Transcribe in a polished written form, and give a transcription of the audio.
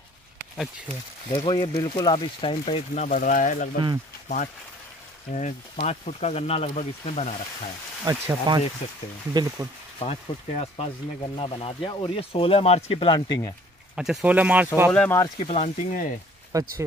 अच्छा। देखो ये बिल्कुल अब इस टाइम पे इतना बढ़ रहा है, लगभग 5 फुट का गन्ना लगभग इसने बना रखा है। अच्छा, 5 देख सकते हैं। बिल्कुल। 5 फुट के आसपास इसने गन्ना बना दिया। और ये 16 मार्च की प्लांटिंग है। अच्छा, 16 मार्च। 16 मार्च की प्लांटिंग है। अच्छा।